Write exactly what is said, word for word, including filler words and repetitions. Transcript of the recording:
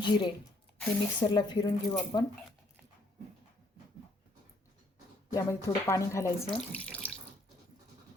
जिरे हे मिक्सरला फिरून घेऊ आपण. यामध्ये थोडं पाणी घालायचं.